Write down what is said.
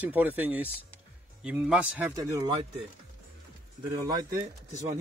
Important thing is you must have that little light there. The little light there, this one.